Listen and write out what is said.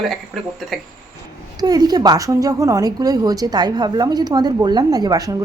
এক এক করে করতে থাকি। তো এদিকে বাসন যখন অনেকগুলোই হয়েছে, তাই ভাবলাম ওই যে তোমাদের বললাম না যে বাসনগুলো।